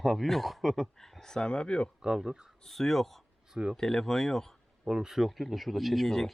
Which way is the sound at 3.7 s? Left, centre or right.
Centre.